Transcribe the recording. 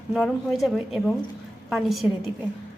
নরম হয়ে যাবে এবং পানি ছেড়ে দিবে।